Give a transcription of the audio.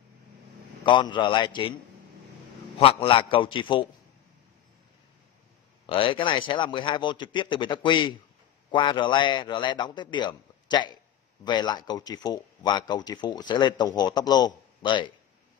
Con relay chính hoặc là cầu chì phụ. Đấy, cái này sẽ là 12V trực tiếp từ bình ắc quy qua relay, relay đóng tiếp điểm chạy về lại cầu chì phụ và cầu chì phụ sẽ lên đồng hồ tắp lô. Đây.